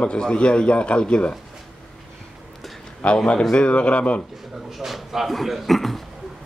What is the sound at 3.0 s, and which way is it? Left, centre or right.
A man's voice, left.